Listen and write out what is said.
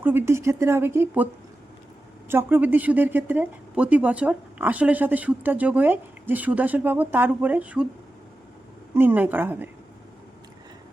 চক্রবৃদ্ধির ক্ষেত্রে হবে কি, চক্রবৃদ্ধি সুদের ক্ষেত্রে প্রতি বছর আসলের সাথে সুদটা যোগ হয়ে যে সুদ আসল পাবো তার উপরে সুদ নির্ণয় করা হবে।